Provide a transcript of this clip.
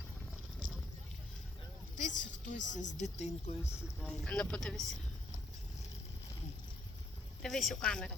Десь хтось з дитинкою сідає. А ну подивись. Дивись у камеру.